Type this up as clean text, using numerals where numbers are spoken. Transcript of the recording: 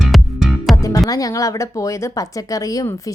സത്യം പറഞ്ഞാൽ ഞങ്ങൾ അവിടെ പോയത് പച്ചക്കറിയും.